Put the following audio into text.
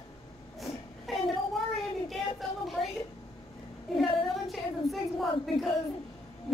And don't worry if you can't celebrate. You got another chance in 6 months because.